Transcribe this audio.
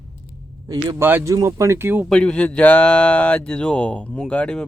એ બાજુમાં પણ કેવું પડ્યું છે જાજ. જો હું ગાડીમાં.